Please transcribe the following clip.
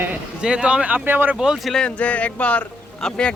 যেহেতু আপনি আমারে বলছিলেন যে একবার আপনি এক